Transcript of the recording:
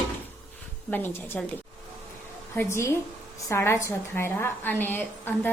બની જાય જલ્દી. હજી 6:30 થાય અને.